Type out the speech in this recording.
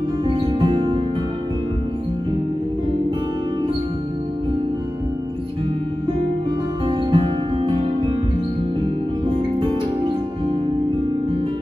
(no speech)